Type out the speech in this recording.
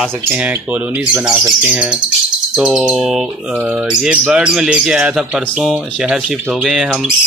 सकते हैं, कॉलोनीज़ बना सकते हैं। तो ये बर्ड में लेके आया था परसों, शहर शिफ्ट हो गए हैं हम।